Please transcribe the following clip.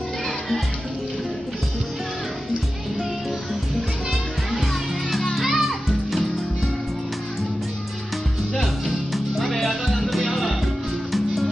这样，阿美啊，站这边好了。